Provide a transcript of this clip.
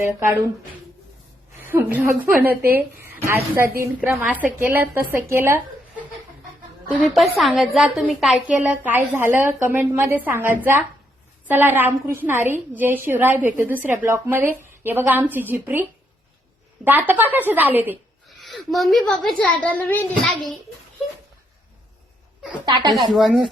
वेळ काढून ब्लॉग बनवते. आजचा दिनक्रम असं केलं, तसं केलं. तुम्ही पण सांगत जा, तुम्ही काय केलं, काय झालं, कमेंट मध्ये सांगत जा. चला, रामकृष्ण हरी, जय शिवराय. भेटू दुसऱ्या ब्लॉग मध्ये. हे बघा आमची झिपरी, दात पा कसे झाले ते. मम्मी पप्पाच्या हाताला मेहंदी लागली. टाटा कर. शिवानी.